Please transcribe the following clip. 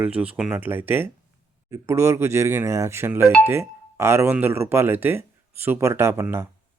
చూసుకున్నట్లయితే ఇప్పుడు వరకు జరిగిన యాక్షన్లో అయితే 600 రూపాయలు అయితే సూపర్ టాప్ అన్న.